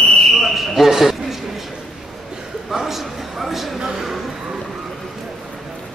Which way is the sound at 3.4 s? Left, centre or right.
Centre.